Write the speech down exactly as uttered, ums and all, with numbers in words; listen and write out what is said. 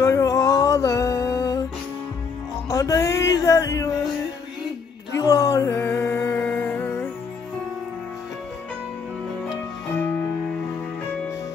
All the on days that you you are there.